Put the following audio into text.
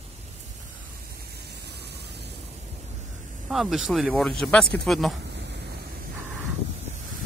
А, дійшли ліворуч вже Бескід видно.